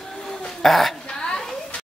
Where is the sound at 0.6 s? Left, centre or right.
Centre.